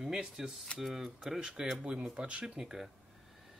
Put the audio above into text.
Вместе с крышкой обоймы подшипника.